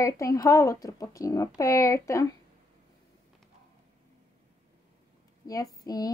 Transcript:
Enrola outro pouquinho, aperta. E assim.